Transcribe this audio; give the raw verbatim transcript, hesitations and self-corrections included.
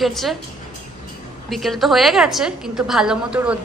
গেছে, বিকেল তো হয়ে গেছে, কিন্তু ভালো মতো রোদ।